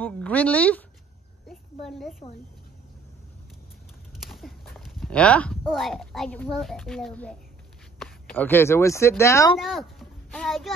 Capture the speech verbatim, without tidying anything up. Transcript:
Green leaf? Let's burn this one. Yeah? Oh, I, I wrote it a little bit. Okay, so we sit down. No. I